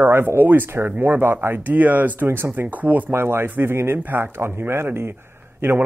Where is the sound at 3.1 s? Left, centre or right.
Right.